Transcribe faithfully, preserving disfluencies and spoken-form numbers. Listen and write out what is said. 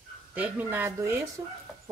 Terminado isso,